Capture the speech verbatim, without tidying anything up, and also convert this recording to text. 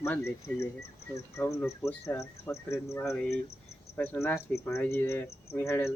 માંદી થઈ જાય. તો ઘઉંનું પોસા પતરેનું આવે એ પાછું નાખી, પણ હજી વિહાણેલ.